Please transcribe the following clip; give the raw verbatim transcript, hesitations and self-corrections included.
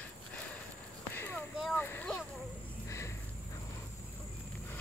Little huevos.